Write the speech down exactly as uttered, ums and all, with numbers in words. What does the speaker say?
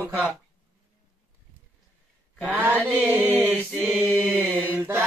Kali.